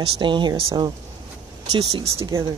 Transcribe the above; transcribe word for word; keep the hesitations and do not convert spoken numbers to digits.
Thing here, so two seats together.